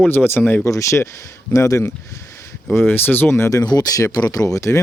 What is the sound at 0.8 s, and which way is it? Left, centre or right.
Speech, left.